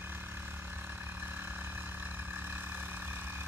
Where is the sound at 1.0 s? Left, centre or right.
Right.